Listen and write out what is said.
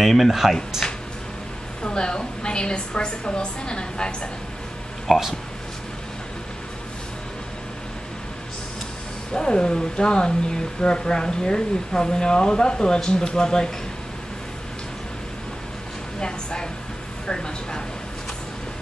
Name and height. Hello, my name is Corsica Wilson and I'm 5'7". Awesome. So, Don, you grew up around here. You probably know all about the legend of Bloodlake. Yes, I've heard much about it.